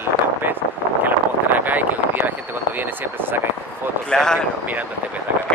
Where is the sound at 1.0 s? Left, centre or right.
Right.